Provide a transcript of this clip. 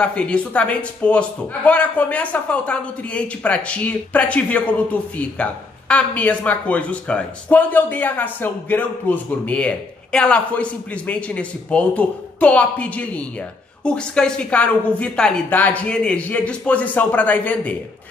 Feliz, tu tá bem disposto. Agora começa a faltar nutriente pra ti ver como tu fica. A mesma coisa os cães. Quando eu dei a ração Gran Plus Gourmet, ela foi simplesmente nesse ponto top de linha. Os cães ficaram com vitalidade, energia, disposição para dar e vender.